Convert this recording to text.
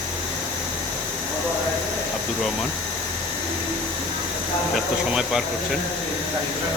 আব্দুর রহমান ব্যস্ত সময় পার করছেন।